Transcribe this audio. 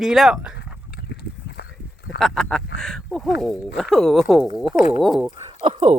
ดีแล้ว โอ้โห โอ้โห โอ้โห